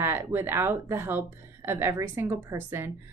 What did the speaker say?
Without the help of every single person,